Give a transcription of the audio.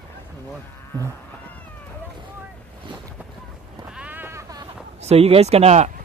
So you guys gonna